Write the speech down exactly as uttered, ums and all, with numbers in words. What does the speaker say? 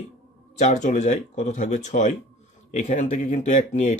চার চলে যায়, কত থাকবে? ছয়। এখান থেকে কিন্তু এক নিয়ে।